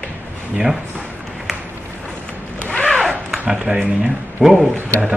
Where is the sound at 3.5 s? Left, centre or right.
Centre.